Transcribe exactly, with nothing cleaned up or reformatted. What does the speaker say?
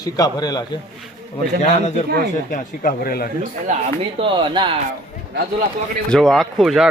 સિક્કા ભરેલા છે. તમારે જ્યાં નજર પડશે ત્યાં સિક્કા ભરેલા છે. એટલે અમે તો ના રાજુલા ચોકડી. જો આખું ઝાડ.